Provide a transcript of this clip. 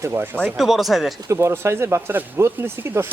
বয়স আছে। একটু বড় সাইজের। একটু বড় সাইজের বাচ্চারা গ্রোথ নিচ্ছে কি দর্শক।